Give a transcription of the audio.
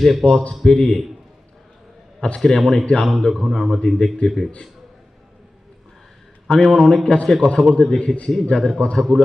পথ পেরিয়ে আজকের এমন একটি আনন্দ ঘন আমরা দিন দেখতে পেয়েছি। আমি এমন অনেককে আজকে কথা বলতে দেখেছি যাদের কথাগুলো।